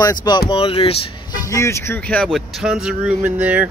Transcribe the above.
Blind spot monitors, huge crew cab with tons of room in there.